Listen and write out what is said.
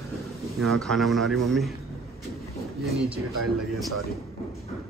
यहाँ खाना बना रही मम्मी। ये नीचे के टाइल लगे हैं सारी।